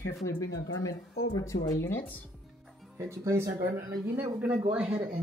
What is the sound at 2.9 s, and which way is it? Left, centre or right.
Speech, right.